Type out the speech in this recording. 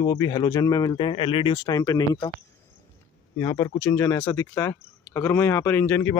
वो भी हेलोजन में मिलते हैं, LED उस टाइम पे नहीं था। यहाँ पर कुछ इंजन ऐसा दिखता है। अगर मैं यहाँ पर इंजन की